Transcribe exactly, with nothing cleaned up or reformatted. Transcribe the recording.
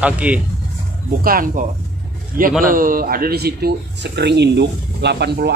Kaki. Bukan kok. Dia Gimana? Ke ada di situ sekering induk delapan puluh.